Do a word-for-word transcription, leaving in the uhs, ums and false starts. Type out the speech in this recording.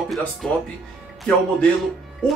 Das top, que é o modelo.